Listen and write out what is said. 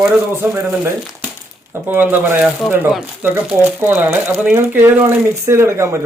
ഓരോ ദിവസം വരുന്നുണ്ട്. അപ്പോൾ എന്താ പറയാ, ഇതുണ്ടോ, ഇതൊക്കെ പോപ്കോൺ ആണ്. അപ്പൊ നിങ്ങൾക്ക് ഏത് വേണമെങ്കിൽ മിക്സ് ചെയ്തെടുക്കാൻ പറ്റും.